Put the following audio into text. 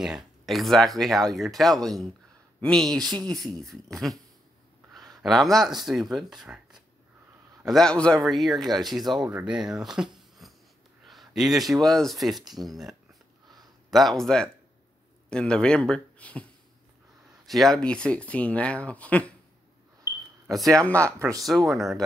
Yeah, exactly how you're telling me she sees me. And I'm not stupid. Right. And that was over a year ago. She's older now. Even if she was 15 then. That was that in November. She got to be 16 now. I see, I'm not pursuing her.